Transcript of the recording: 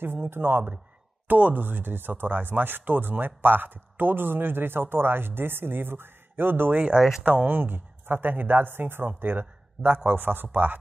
Muito nobre. Todos os direitos autorais, mas todos, não é parte, todos os meus direitos autorais desse livro eu doei a esta ONG, Fraternidade Sem Fronteira, da qual eu faço parte.